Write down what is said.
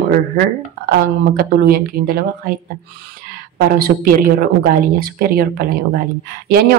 Or her, ang magkatuluyan kayong dalawa kahit na parang superior ang ugali niya, superior pala yung ugali niya. Yan yung